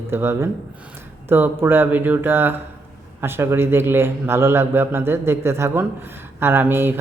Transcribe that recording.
দেখতে পাবেন। তো পুরো ভিডিওটা আশা করি দেখলে ভালো লাগবে আপনাদের, দেখতে থাকুন। আর আমি এই